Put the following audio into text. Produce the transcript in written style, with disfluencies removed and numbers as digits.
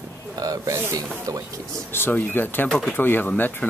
Red being the white keys. So you've got tempo control, you have a metronome.